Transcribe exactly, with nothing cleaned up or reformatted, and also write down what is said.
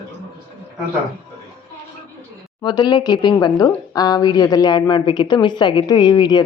ಅಂತ. ಮೊದಲನೇ ಕ್ಲಿಪ್ಪಿಂಗ್ ಬಂದು ಆ ವಿಡಿಯೋದಲ್ಲಿ ಆ್ಯಡ್ ಮಾಡಬೇಕಿತ್ತು, ಮಿಸ್ ಆಗಿತ್ತು. ಈ ವಿಡಿಯೋ.